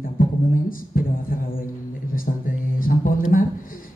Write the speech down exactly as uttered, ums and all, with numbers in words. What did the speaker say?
Tampoco moments, pero ha cerrado el, el restaurante de San Pol de Mar.